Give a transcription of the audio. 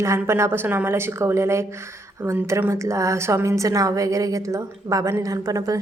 लहानपणापासून आम्हाला शिकवलेला एक मंत्र म्हटला, स्वामींचं नाव वगैरे घेतलं. बाबांनी लहानपणापासून.